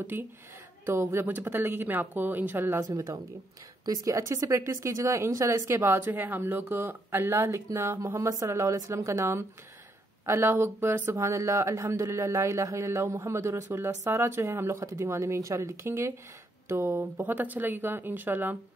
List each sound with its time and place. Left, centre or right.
0.1 s speech: right
2.8 s speech: right
11.1 s speech: right